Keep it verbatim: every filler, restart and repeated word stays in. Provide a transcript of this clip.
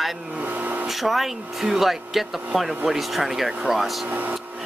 I'm trying to like get the point of what he's trying to get across.